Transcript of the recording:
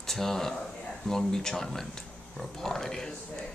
To Long Beach Island for a party.